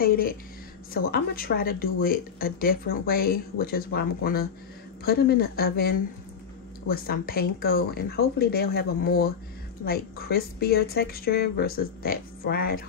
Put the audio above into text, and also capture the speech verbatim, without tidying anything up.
So I'm gonna try to do it a different way, which is why I'm gonna put them in the oven with some panko, and hopefully they'll have a more like crispier texture versus that fried.